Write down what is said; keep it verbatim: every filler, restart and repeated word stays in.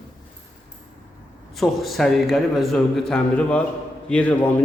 Çox səliqəli və zövqlü təmiri var. Yeri laminat.